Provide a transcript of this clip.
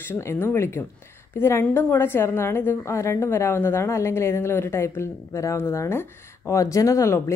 എന്നും വിളിക്കും. ഇത് രണ്ടും കൂടെ ചേർന്നാണ്, ഇത് രണ്ടും വരാവുന്നതാണ്, അല്ലെങ്കിൽ ഏതെങ്കിലും ഒരു ടൈപ്പിൽ വരാവുന്നതാണ് ജനറൽ ഒബ്ലിക്.